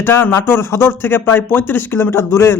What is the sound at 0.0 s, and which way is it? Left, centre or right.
Speech, left.